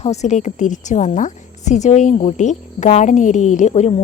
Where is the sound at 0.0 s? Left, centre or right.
Left.